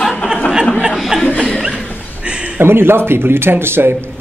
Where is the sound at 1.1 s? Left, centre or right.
Centre.